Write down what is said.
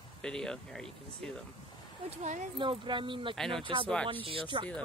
Video here, you can see them. Which one is No, but I mean, like, I know, just watch. You'll see them.